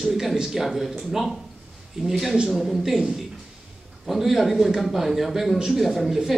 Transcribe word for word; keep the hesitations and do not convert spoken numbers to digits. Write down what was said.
Suoi cani schiavi. Ho detto no, i miei cani sono contenti. Quando io arrivo in campagna vengono subito a farmi le feste.